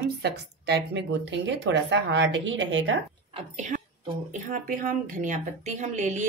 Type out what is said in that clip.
सख्त टाइप में गूंथेंगे, थोड़ा सा हार्ड ही रहेगा। अब यहाँ पे हम धनिया पत्ती हम ले लिए।